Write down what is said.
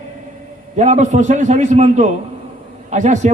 ज्याला आपण social service म्हणतो, अशा सेवा.